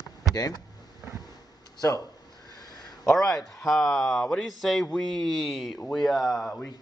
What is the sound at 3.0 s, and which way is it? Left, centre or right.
Speech, centre.